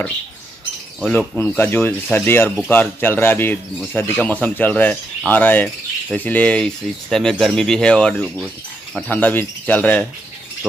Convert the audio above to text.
वो लोग उनका जो सर्दी और बुखार चल रहा है, अभी सर्दी का मौसम चल रहा है, आ रहा है, तो इसलिए इस टाइम में गर्मी भी है और ठंडा भी चल रहा है।